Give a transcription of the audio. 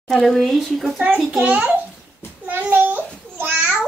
Eloise, you got a piggy. Mummy, yeah.